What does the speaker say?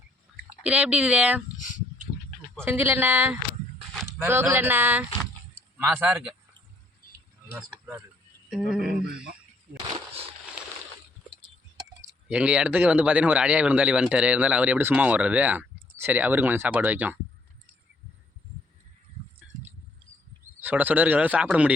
பிரியா எப்படி இருக்குது? செந்தில் அண்ணா, கோகுல் அண்ணா. மாசா இருக்கு. நல்லா சூப்பராக இருக்கு. எங்கள் இடத்துக்கு வந்து பார்த்தீங்கன்னா ஒரு அழியா விருந்தாளி வந்துட்டார். இருந்தாலும் அவர் எப்படி சும்மா ஓடுறது? சரி, அவருக்கு கொஞ்சம் சாப்பாடு வைக்கும். சுட சுட இருக்கிற சாப்பிட முடியும்.